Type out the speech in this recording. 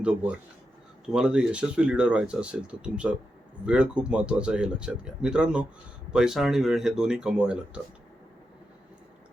The work. तुम्हाला जर यशस्वी leader व्हायचं असेल तर तुमचा वेळ खूप महत्त्वाचा आहे, हे लक्षात घ्या. मित्रांनो, पैसा आणि वेळ हे दोन्ही कमवावे लागतात.